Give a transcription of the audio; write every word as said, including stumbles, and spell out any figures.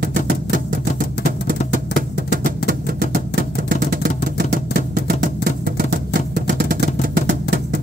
(no speech)